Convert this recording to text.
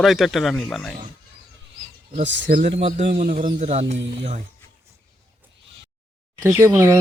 ওরাই তো একটা রানী বানায়। ওরা সেলের মাধ্যমে মনে করেন যে রানী ইয়ে হয় থেকে মনে করেন।